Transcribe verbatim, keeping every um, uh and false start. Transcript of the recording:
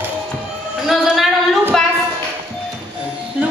Nos donaron lupas.